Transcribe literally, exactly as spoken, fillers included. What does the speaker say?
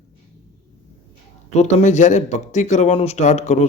તો તમે જ્યારે ભક્તિ કરવાનું સ્ટાર્ટ કરો.